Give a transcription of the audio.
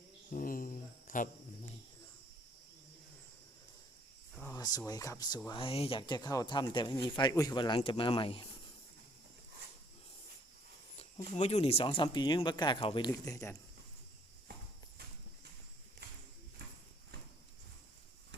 ครับ โอ้สวยครับสวยอยากจะเข้าถ้ำแต่ไม่มีไฟอุ้ยวันหลังจะมาใหม่ ผมมาอยู่นี่2-3 ปียังบ่กล้าเข้าไปลึกเลยอาจารย์